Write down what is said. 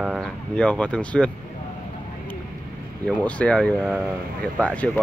nhiều và thường xuyên. Nhiều mẫu xe thì hiện tại chưa có.